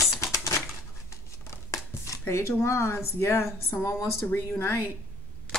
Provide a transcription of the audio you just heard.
Page of Wands. Yeah, someone wants to reunite.